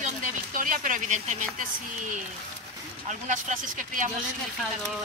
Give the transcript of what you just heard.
De victoria, pero evidentemente sí algunas frases que creíamos significativas.